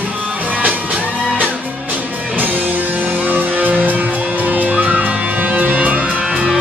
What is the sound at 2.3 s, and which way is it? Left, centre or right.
Music, right.